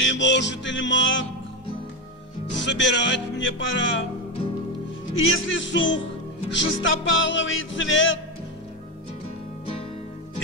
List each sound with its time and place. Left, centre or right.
0.0 s music: left
2.6 s music: left
5.1 s music: left